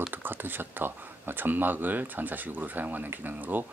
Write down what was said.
커튼 셔터, 전막을 전자식으로 사용하는 기능으로.